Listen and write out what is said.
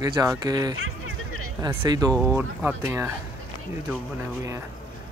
आगे जाके ऐसे ही दो और आते हैं, ये जो बने हुए हैं।